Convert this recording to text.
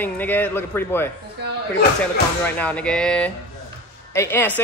Nigga, look at pretty boy. Pretty boy Taylor calling me right now, nigga. Hey, Ant, say.